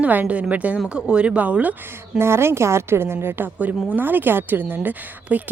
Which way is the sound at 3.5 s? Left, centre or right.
Right.